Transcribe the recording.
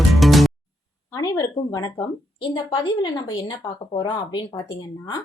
அனைவருக்கும் வணக்கம். இந்த பதிவில் நம்ம என்ன பார்க்க போறோம் அப்படின்னு பார்த்தீங்கன்னா,